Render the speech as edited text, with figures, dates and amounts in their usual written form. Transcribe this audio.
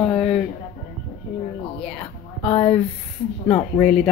So yeah, I've not really done.